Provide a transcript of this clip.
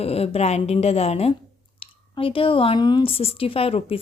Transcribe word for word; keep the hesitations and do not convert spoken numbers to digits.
ബ്രാൻഡിന്റെതാണ്. ഇത് one sixty five rupees.